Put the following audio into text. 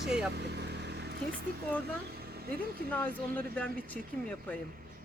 Şey yaptık. Kestik oradan. Dedim ki Naziz onları ben bir çekim yapayım.